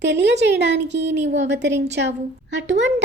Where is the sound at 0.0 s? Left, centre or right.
Right.